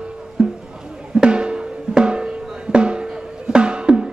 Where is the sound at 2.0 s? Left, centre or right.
Right.